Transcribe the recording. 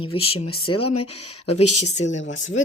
Вищими силами, вищі сили вас.